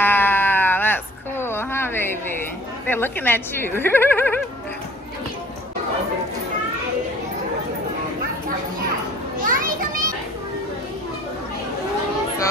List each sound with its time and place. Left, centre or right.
0.0 s a sound: centre
2.9 s a woman's voice: centre
9.5 s children playing: right